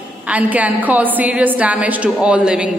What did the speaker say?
and can cause serious damage to all living